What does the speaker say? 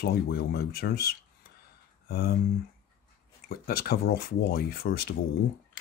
Flywheel motors. Let's cover off why first of all.